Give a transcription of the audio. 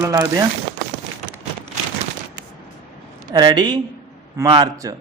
لگدے آ۔ Ready, March.